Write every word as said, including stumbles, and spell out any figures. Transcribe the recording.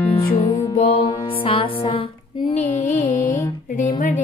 যৌব সা সা নে রে মা।